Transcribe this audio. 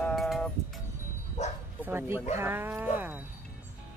บ สวัสดีค่ะ